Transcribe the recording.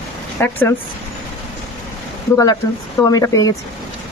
AdSense, Google AdSense, তো আমি এটা পেয়ে গেছি।